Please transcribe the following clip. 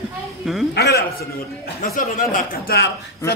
Angalia wasanii wote. Na sasa tunaenda Qatar.